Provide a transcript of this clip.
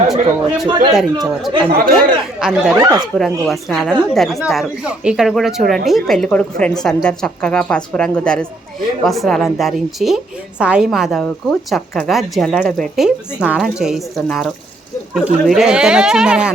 ఉంచుకోవచ్చు, ధరించవచ్చు. అందుకే అందరూ పసుపు రంగు వస్త్రాలను ధరిస్తారు. ఇక్కడ కూడా చూడండి, పెళ్లి కొడుకు ఫ్రెండ్స్ అందరు చక్కగా పసుపు రంగు వస్త్రాలను ధరించి సాయి మాధవ్కు చక్కగా జల్లడబెట్టి స్నానం చేయిస్తున్నారు. మీకు ఈ వీడియో ఎంత నచ్చిందని.